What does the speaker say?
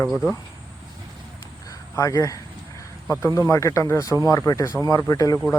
ಹೇಳ್ಬೋದು. ಹಾಗೆ ಮತ್ತೊಂದು ಮಾರ್ಕೆಟ್ ಅಂದರೆ ಸೋಮವಾರಪೇಟೆ. ಸೋಮವಾರಪೇಟೆಯಲ್ಲೂ ಕೂಡ.